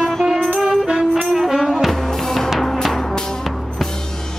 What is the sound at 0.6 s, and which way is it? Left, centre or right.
Music, centre.